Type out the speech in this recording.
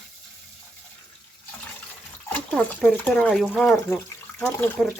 Отак перетираю гарно, гарно.